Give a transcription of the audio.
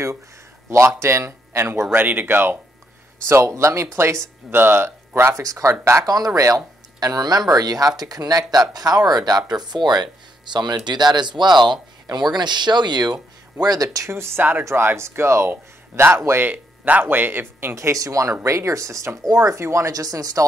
Locked in, and we're ready to go. So let me place the graphics card back on the rail, and remember, you have to connect that power adapter for it. So I'm going to do that as well, and we're going to show you where the two SATA drives go. That way, if in case you want to RAID your system, or if you want to just install